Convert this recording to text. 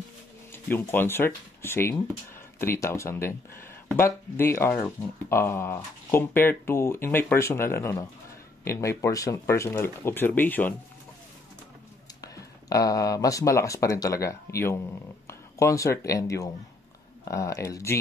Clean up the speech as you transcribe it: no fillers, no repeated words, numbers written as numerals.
Yung Concert, same, 3,000 din. But they are, compared to, in my personal, ano no, in my personal observation, mas malakas pa rin talaga yung Concert and yung LG.